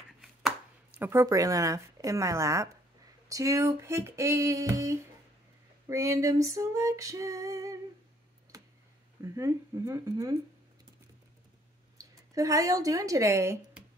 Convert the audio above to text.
Appropriately enough, in my lap, to pick a random selection. So how y'all doing today?